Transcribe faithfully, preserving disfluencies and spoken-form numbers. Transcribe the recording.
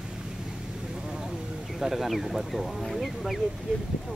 따라가는 거 봐 또. 얘 좀 봐, 얘, 얘도 쫓아.